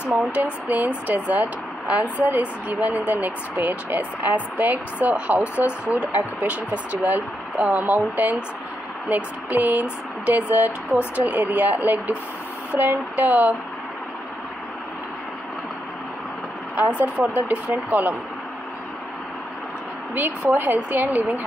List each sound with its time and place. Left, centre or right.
0.1 s speech: right
17.4 s speech: right
20.2 s speech: right